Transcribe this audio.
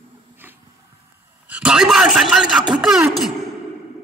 Ngoba ibandla nxa lingaguquki.